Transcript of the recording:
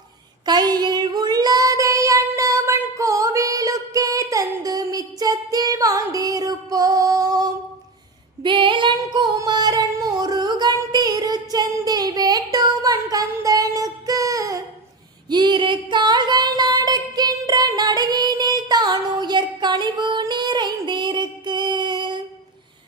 கையில் உள்ளதை அண்ணவன் கோவிலுக்கே தந்து மிச்சத்தில் வாழ்ந்திருப்போம். வேலன் குமரன் முருகன் திருச்செந்தில் வேட்டுவன் கந்தனுக்கு இரு கால்கள் நடக்கின்ற நடையினில் தானுயர் கனிவு நிறைந்திருக்கு.